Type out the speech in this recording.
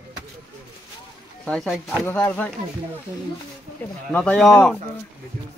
Sai, sai, ar sai, ar sai. No taiyo.